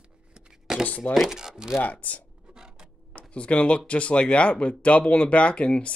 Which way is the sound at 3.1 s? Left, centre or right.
Left.